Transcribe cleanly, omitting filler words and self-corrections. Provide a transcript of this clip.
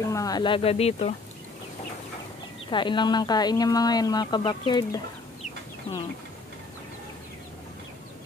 Yung mga alaga dito. Kain lang ng kain yung mga yan, mga kabakyard.